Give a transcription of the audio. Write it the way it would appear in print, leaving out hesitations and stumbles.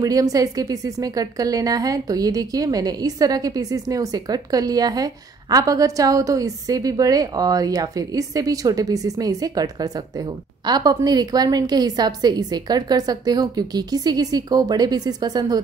Medium size के pieces में cut कर लेना है। तो ये देखिए, मैंने इस तरह के पीसेस में उसे कट कर लिया है। आप अगर चाहो तो इससे भी बड़े और या फिर इससे भी छोटे पीसेस में इसे कट कर सकते हो। आप अपनी रिक्वायरमेंट के हिसाब से इसे कट कर सकते हो, क्योंकि किसी किसी को बड़े पीसेस पसंद होते।